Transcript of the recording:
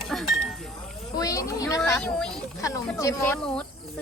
อุ้ยนี่นะคะ ขนมเจมด